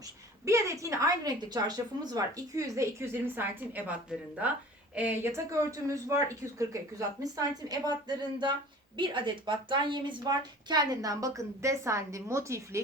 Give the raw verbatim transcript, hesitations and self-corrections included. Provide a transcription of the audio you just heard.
Bir adet yine aynı renkte çarşafımız var. iki yüz ile iki yüz yirmi santim ebatlarında. E, yatak örtümüz var. iki yüz kırka iki yüz altmış santim ebatlarında. Bir adet battaniyemiz var. Kendinden bakın desenli, motifli.